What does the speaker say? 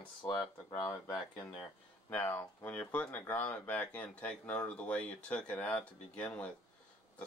Slap the grommet back in there. Now, when you're putting the grommet back in, take note of the way you took it out to begin with. The